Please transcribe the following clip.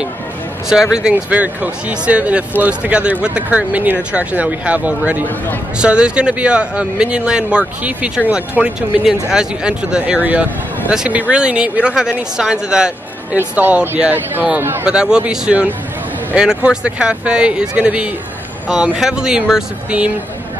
So everything's very cohesive and it flows together with the current Minion attraction that we have already. So there's going to be a Minionland marquee featuring like 22 Minions as you enter the area. That's going to be really neat. We don't have any signs of that installed yet, but that will be soon. And of course the cafe is going to be heavily immersive themed.